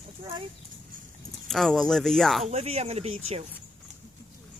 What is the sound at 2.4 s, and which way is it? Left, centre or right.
Speech, right.